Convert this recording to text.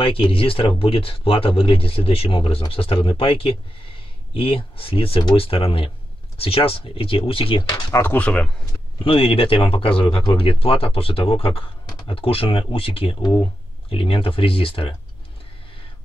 Пайки резисторов будет плата выглядеть следующим образом. Со стороны пайки и с лицевой стороны. Сейчас эти усики откусываем. Ну и, ребята, я вам показываю, как выглядит плата после того, как откушены усики у элементов резистора.